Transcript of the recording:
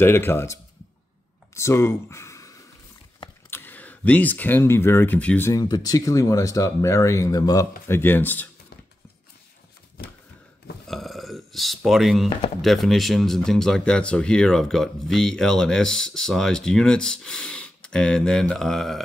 Datacards. So these can be very confusing, particularly when I start marrying them up against spotting definitions and things like that. So here I've got V, L, and S sized units, and then